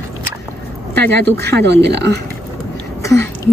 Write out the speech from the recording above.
大家都看到你了啊！看。